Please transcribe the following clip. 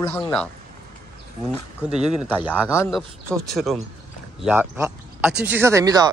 물항라. 근데 여기는 다 야간 업소처럼 아침 식사 됩니다.